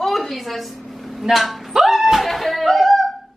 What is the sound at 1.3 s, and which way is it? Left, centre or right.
Speech, centre.